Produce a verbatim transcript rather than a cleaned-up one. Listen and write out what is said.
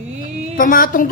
Pamatong.